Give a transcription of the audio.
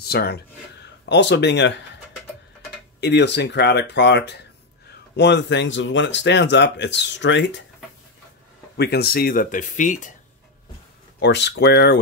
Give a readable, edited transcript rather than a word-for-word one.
Concerned. Also, being a idiosyncratic product, one of the things is when it stands up, it's straight. We can see that the feet are square.